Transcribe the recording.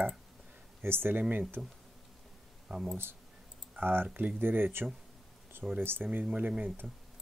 Este elemento, vamos a dar clic derecho sobre este mismo elemento.